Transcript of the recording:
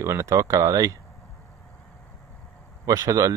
ونتوكل عليه، وأشهد أن.